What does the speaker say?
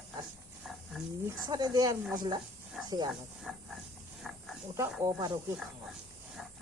আর মিক্সারে দেওয়ার মশলা সে আলাদা, ওটা অপারকে খাওয়া।